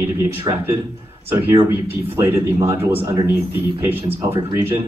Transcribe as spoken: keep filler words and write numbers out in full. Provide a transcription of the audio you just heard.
Need to be extracted. So here we've deflated the modules underneath the patient's pelvic region.